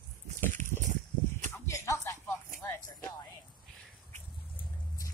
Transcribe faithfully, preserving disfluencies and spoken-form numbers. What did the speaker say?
I'm getting up that fucking ledge. I know I am.